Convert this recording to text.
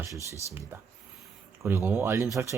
수 있습니다. 그리고 알림 설정.